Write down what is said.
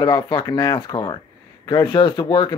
About fucking NASCAR. Because I chose to work.